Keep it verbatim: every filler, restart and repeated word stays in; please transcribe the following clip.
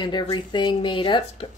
And everything made up.